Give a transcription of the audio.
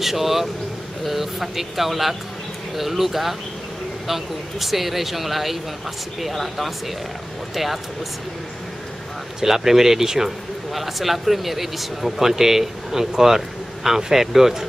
Ziguinchor, Fatick, Kaolack, Louga. Donc toutes ces régions-là, ils vont participer à la danse et au théâtre aussi. Voilà. C'est la première édition. Voilà, c'est la première édition. Vous comptez encore en faire d'autres?